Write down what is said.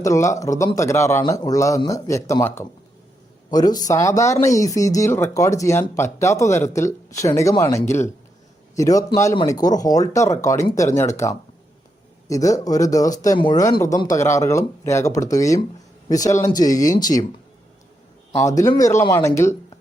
ുള്ള rhythm തകരാറാണ് ഉള്ളതെന്ന് വ്യക്തമാക്കും. ഒരു സാധാരണ ECGയിൽ റെക്കോർഡ് ചെയ്യാൻ പറ്റാത്ത തരത്തിൽ ക്ഷണികമാണെങ്കിൽ 24 മണിക്കൂർ ഹോൾട്ടർ റെക്കോർഡിംഗ് തിരഞ്ഞെടുക്കാം. ഇത് ഒരു ദിവസത്തെ മുഴുവൻ റിതം തകരാറുകളും രേഖപ്പെടുത്തുകയും വിശകലനം ചെയ്യുകയും ചെയ്യും. അതിലും വിരളമാണെങ്കിൽ